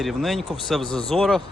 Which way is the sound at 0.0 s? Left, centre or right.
Centre.